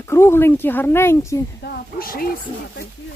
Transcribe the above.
Кругленькі, гарненькі. Да, пушисті такі.